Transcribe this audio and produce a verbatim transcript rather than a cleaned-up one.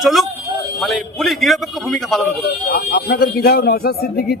চলুক, মানে পুলিশ নিরপেক্ষ ভূমিকা পালন করুক। আপনাদের বিধায়ক নওশাদ সিদ্দিকী।